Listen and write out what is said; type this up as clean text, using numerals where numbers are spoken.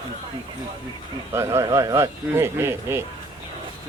เฮ้ยเฮ้ยเฮ้ยเฮ้ยนี่นี่นี่